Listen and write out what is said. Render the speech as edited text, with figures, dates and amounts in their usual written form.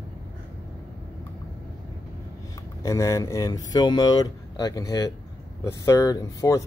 And then in fill mode, I can hit the third and fourth